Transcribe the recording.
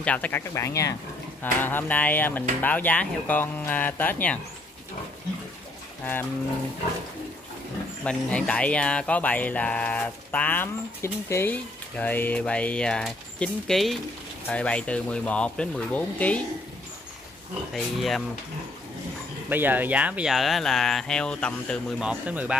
Chào tất cả các bạn nha. Hôm nay mình báo giá heo con Tết nha. Mình hiện tại có bầy là 8 9 kg, rồi bầy 9 kg, rồi bầy từ 11 đến 14 kg. Thì bây giờ giá bây giờ là heo tầm từ 11 đến 13.